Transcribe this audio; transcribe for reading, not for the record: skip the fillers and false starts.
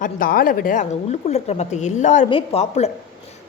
அந்த ஆளை விட அங்கே உள்ளுக்குள்ளே இருக்கிற மற்ற எல்லாருமே பாப்புலர்.